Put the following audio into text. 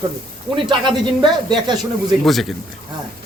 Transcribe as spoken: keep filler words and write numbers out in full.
করবে। উনি টাকা দিয়ে কিনবে, দেখে শুনে বুঝে কিনবে। বুঝে কিনবে। হ্যাঁ।